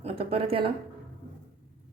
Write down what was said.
आता परत याला.